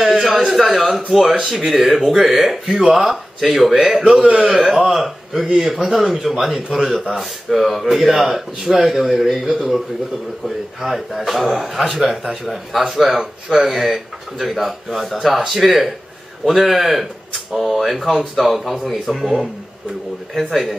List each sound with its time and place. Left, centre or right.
0.0 s a sound: centre
1.3 s speech: centre
4.0 s a man's voice: right
4.5 s a man's voice: centre
7.4 s speech: centre
10.8 s a man's voice: centre